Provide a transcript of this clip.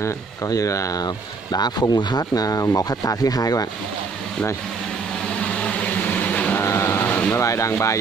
Coi như là đã phun hết 1 hecta thứ hai các bạn. Đây. Máy bay đang bay.